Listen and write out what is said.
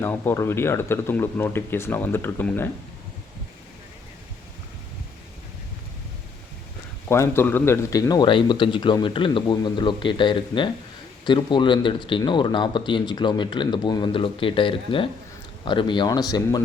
நான் போடுற வீடியோ அடுத்தடுத்து உங்களுக்கு நோட்டிஃபிகேஷனாக வந்துட்டுருக்குமுங்க. கோயம்புத்தூர்லேருந்து எடுத்துட்டிங்கன்னா ஒரு 55 கிலோமீட்டரில் இந்த பூமி வந்து லொக்கேட் ஆகிருக்குங்க. திருப்பூர்லேருந்து எடுத்துட்டிங்கன்னா ஒரு 45 கிலோமீட்டரில் இந்த பூமி வந்து லொக்கேட் ஆகிருக்குங்க. அருமையான செம்மண்.